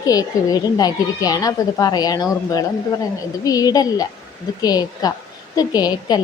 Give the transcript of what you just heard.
Cake വീട് ഉണ്ടാക്കിയിരിക്കുകയാണ്. അപ്പോൾ ഇത് പറയാണ് ഉറുമ്പുകൾ എന്നിട്ട് പറയുന്നത്, ഇത് വീടല്ല, ഇത് കേക്കാ, ഇത് കേക്കല്ല.